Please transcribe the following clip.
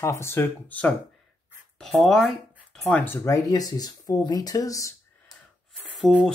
Half a circle. So pi times the radius is 4 meters, 4